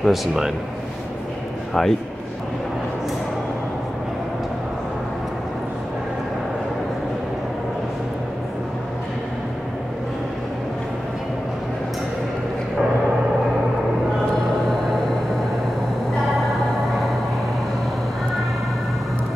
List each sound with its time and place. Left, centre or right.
0.0 s speech: centre
1.7 s speech: centre